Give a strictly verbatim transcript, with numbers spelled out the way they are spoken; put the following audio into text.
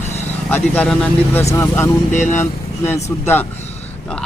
अधिकाऱ्यांना निदर्शनास आणून देण्यासुद्धा.